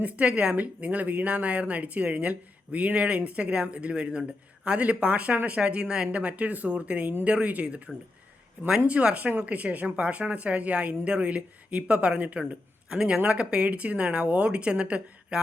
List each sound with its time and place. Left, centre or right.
0.0 s a woman's voice: centre
8.9 s a woman's voice: centre